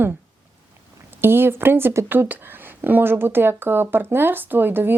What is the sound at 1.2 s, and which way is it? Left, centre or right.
Speech, right.